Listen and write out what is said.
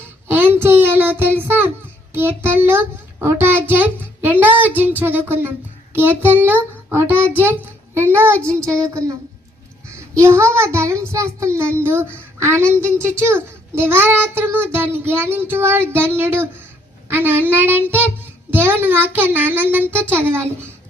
ఏం చెయ్యాలో తెలుసా? కీర్తనలు 1వ అధ్యాయం 2వ అధ్యాయం చదువుకుందాం. కీర్తనలు 1వ అధ్యాయం 2వ అధ్యాయం చదువుకుందాం. యెహోవా ధర్మశాస్త్రం నందు ఆనందించుచు దివారాత్రము దాన్ని ధ్యానించువాడు ధన్యుడు అని అన్నాడంటే దేవుని వాక్యాన్ని ఆనందంతో చదవాలి.